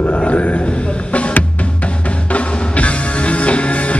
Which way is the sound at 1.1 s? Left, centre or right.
Left.